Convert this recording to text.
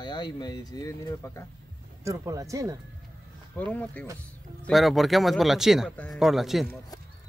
Allá y me decidí venirme para acá. Pero por la China. Por un motivo. Sí. ¿Pero por qué? Por la China. Por la China.